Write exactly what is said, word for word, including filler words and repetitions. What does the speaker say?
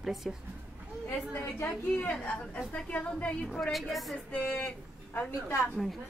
Precioso. Este, Jackie, está aquí a dónde ir por ellas, este, Almita.